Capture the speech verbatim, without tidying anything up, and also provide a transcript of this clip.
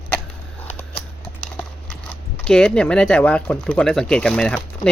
เกสเนี่ยไม่แน่ใจว่าคนทุกคนได้สังเกตกันไหมนะครับใน